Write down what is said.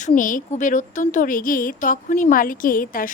শুনে কুবের অত্যন্ত রেগে তখনই মালিকে তার।